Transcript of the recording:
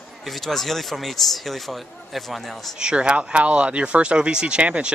If it was hilly for me, it's hilly for everyone else. Sure. How your first OVC championship?